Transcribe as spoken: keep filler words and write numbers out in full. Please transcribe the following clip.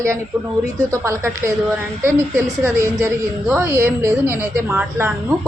కళ్యాణ్ ఇప్పుడు నువ్వు రీతుతో పలకట్లేదు అని అంటే, నీకు తెలుసు కదా ఏం జరిగిందో, ఏం లేదు నేనైతే మాట్లాడను.